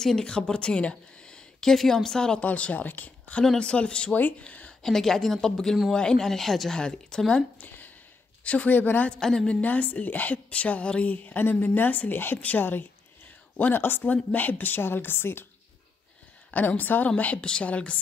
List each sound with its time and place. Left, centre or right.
0.0 s a woman's voice: centre
4.8 s speech: centre
6.8 s speech: centre
7.5 s a sound: left
8.5 s a woman's voice: left
9.1 s speech: centre
9.5 s a woman's voice: left
12.5 s a sound: left
14.0 s a woman's voice: left
16.5 s a woman's voice: left
17.2 s a woman's voice: left